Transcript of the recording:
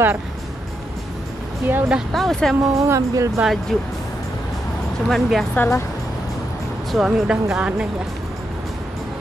Dia udah tahu saya mau ngambil baju. Cuman biasalah, suami udah nggak aneh ya.